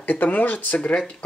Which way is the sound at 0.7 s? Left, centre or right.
Left.